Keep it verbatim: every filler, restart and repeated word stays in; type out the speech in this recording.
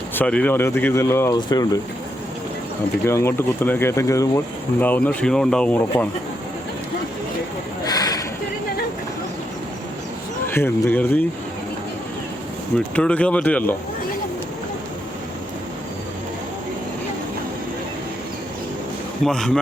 ശരീരം അനുവദിക്കുന്നില്ല അവസ്ഥയുണ്ട്. അധികം അങ്ങോട്ട് കുത്തനെ കയറ്റം കയറുമ്പോൾ ഉണ്ടാവുന്ന ക്ഷീണം ഉണ്ടാവും, ഉറപ്പാണ്. എന്ത് കരുതി വിട്ടുകൊടുക്കാൻ പറ്റുകയല്ലോ.